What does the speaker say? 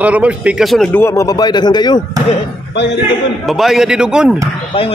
Roberts, Picasso nagduwa mga babae daghan kayo. Babae nga didugon. Babae nga didugon.